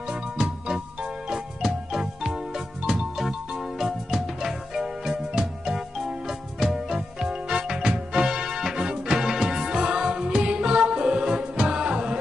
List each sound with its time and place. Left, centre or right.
0.1 s music: centre